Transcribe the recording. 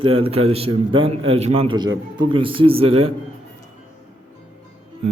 Değerli kardeşlerim, ben Ercüment Hoca. Bugün sizlere